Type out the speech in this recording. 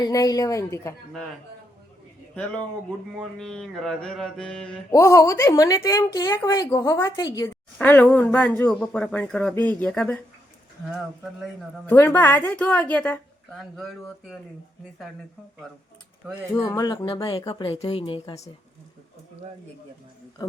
નહીં લેવાય ને દીકા. ના. Hello, good morning, Radhe Radhe. ઓહો ઉદય, મને તો એમ કે 1 વાગ્યો, હવા થઈ ગયો. હાલો, હું ને બાન જુઓ બપોરા પાણી કરવા બેહી ગયા કાબા. હા, ઉપર લઈને રમે. ધોઈને બા આજે ધોવા ગયા તા. કાન જોડ્યું હતી ઓલી નિશાળની, શું કરું? ધોયા. જુઓ, મલકના બાએ કપડાં ધોઈ નાખ્યા છે. પછી વાળીએ ગયા મારી.